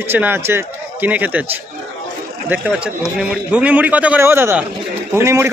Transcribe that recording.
দিচ্ছে না হচ্ছে কিনে খেতে হচ্ছে। দেখতে পাচ্ছেন ঘুগনি মুড়ি। ঘুগনি মুড়ি কত করে ও দাদা? ঘুগনি মুড়ি।